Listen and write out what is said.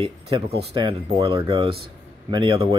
Typical standard boiler goes. Many other ways.